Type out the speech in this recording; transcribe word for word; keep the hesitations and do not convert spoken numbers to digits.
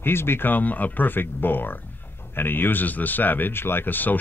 He's become a perfect bore, and he uses the savage like a social.